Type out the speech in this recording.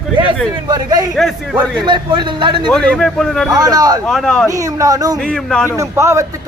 இயேசுவின் வருகை ஒரு இயேசுவின் வருகை இமை பொழுதில் நடந்து ஒரு இமை பொழுதில் நடந்துவிடும். ஆனால் ஆனால் நீயும் நானும் நீயும் நானும் இன்னும் பாவத்துக்கு.